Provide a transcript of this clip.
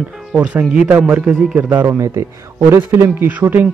और संगीता मरकज़ी किरदारों में थे और इस फिल्म की शूटिंग।